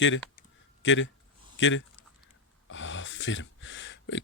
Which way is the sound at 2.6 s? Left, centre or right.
Left.